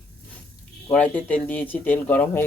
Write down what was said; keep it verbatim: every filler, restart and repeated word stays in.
কড়াইতে তেল দিয়েছি, তেল গরম হয়ে।